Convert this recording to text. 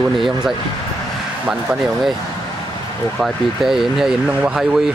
Tuni hong zaih man pan hi ung ei. U Khaipite inn hi a, inn nung va highway.